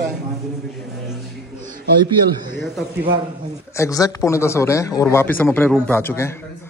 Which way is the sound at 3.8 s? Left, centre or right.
Centre.